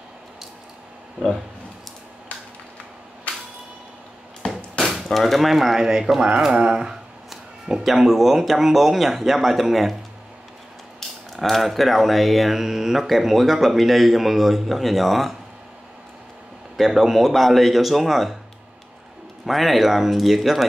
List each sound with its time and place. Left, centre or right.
4.4 s a sound: centre
4.7 s speech: centre
11.4 s speech: centre
16.7 s speech: centre
19.4 s speech: centre